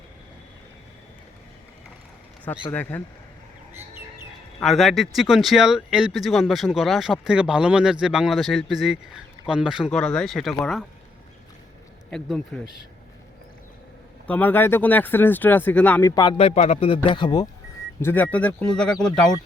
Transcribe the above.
ছাদটা দেখেন। আর গাড়িটি sequential LPG conversion করা, সব থেকে ভালো মানের যে বাংলাদেশে এলপিজি কনভার্সন করা যায় সেটা করা, একদম ফ্রেশ। তো আমার গাড়িতে কোনো অ্যাক্সিডেন্ট হিস্ট্রি আছে কিনা আমি part by part আপনাদের দেখাবো। যদি আপনাদের কোনো জায়গায় কোনো ডাউট।